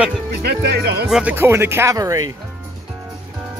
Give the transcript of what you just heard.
We spent $30. We have to call in the cavalry.